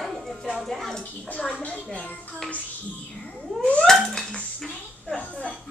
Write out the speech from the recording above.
It fell down. I'm on that now. Goes here. Sneaky snake goes.